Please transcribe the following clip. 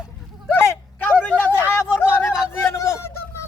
কামরুল্লাহ যে আয়া পড়বো আমি ভাবছি নেবো।